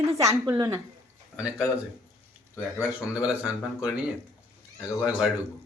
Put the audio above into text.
কিন্তু চান করলো না। অনেক কাজ আছে তো, একেবারে সন্ধ্যেবেলা স্নান ফান করে নিয়ে একেবারে ঘরে ঢুকবো।